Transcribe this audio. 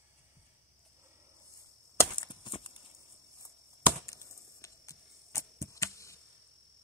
(no speech)